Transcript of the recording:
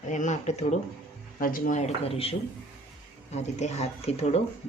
હવે એમાં આપણે થોડો અજમો એડ કરીશું. આ રીતે હાથથી થોડો.